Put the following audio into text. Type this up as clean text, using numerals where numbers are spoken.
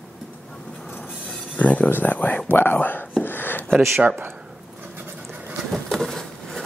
And it goes that way. Wow. That is sharp.